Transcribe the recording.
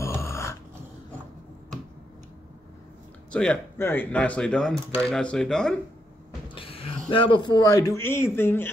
So yeah, very nicely done. Very nicely done. Now, before I do anything